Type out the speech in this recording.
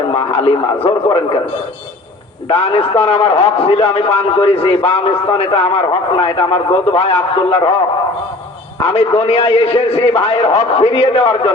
মা হালিমা, জোর করেন কেন? ডান স্তন আমার হক ছিল, আমি পান করেছি। বাম স্তন এটা আমার হক না, এটা আমার দুধ ভাই আব্দুল্লাহর হক। আমি দুনিয়ায় এসেছি ভাইয়ের হক ফিরিয়ে দেওয়ার জন্য।